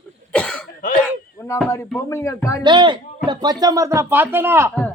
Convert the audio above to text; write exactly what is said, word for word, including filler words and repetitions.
உன்ன மாதிரி பொம்பளைங்க காரியம். டேய், இந்த பச்சை மரத்துல பார்த்தனா.